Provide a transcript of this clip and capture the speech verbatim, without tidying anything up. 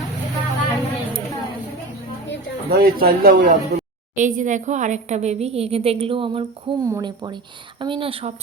এই যে দেখো আরেকটা বেবি, একে দেখলেও আমার খুব মনে পড়ে। আমি না সব।